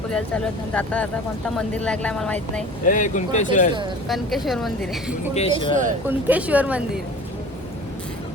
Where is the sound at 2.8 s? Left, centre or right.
Left.